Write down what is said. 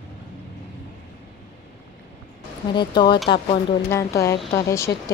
मागीर तो तापोवन दवरला आनी तो एक थोडेशें.